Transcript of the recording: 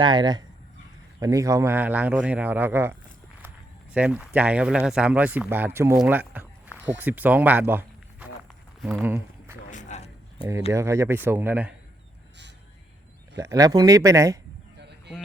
ได้นะ วันนี้เขามาล้างรถให้เราเราก็ แซมจ่ายครับแล้วก็310 บาท ชั่วโมงละ62 บาทบ่ เออเดี๋ยวเขาจะไปส่งแล้วนะ แล้วพรุ่งนี้ไปไหน?